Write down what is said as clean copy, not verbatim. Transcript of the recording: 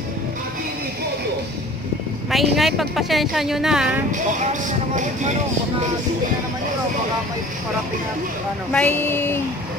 Maingay, pagpasensya nyo na. Baka ano na naman yung ano, baka hindi na naman yun, baka may parating na ano. May.